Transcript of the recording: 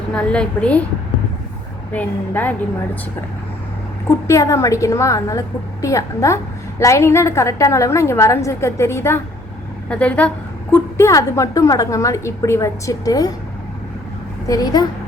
நல்லா இப்படி ரெண்டாக இப்படி மடிச்சுக்கிறேன். குட்டியாக தான் மடிக்கணுமா, அதனால குட்டியாக அந்த லைனிங் தான் கரெக்டான அளவு. நான் இங்கே வரைஞ்சிருக்க தெரியுதா? தெரியுதா? குட்டி அது மட்டும் மடங்க மாதிரி இப்படி வச்சுட்டு தெரியுதா?